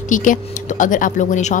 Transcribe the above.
ठीक है। तो अगर आप लोगों ने शॉप